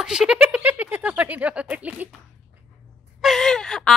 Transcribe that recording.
पकड़ ली।